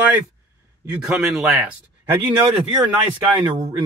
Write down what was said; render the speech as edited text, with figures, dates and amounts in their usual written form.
Life, you come in last. Have you noticed if you're a nice guy in